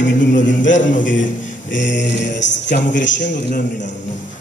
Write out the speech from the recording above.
Mi illumino d'inverno che stiamo crescendo di anno in anno.